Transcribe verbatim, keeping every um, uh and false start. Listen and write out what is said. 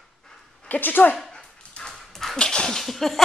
Get your toy.